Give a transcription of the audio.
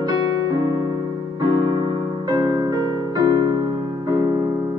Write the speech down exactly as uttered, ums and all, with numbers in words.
(no speech)